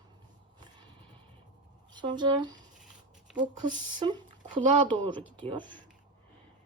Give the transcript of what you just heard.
Sonra bu kısım kulağa doğru gidiyor.